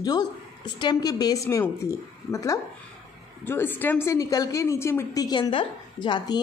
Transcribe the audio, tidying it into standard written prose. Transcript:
जो स्टेम के बेस में होती है, मतलब जो स्टेम से निकल के नीचे मिट्टी के अंदर जाती हैं।